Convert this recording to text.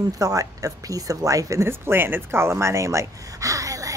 Thought of peace of life in this plant. And it's calling my name like, hi,